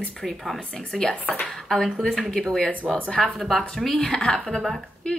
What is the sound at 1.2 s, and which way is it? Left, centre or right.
Speech, left.